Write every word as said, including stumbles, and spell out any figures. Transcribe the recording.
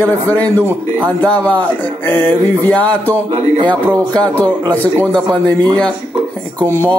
Il referendum andava eh, rinviato e ha provocato la seconda pandemia con